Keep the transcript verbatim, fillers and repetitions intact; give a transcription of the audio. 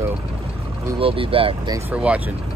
So we will be back. Thanks for watching.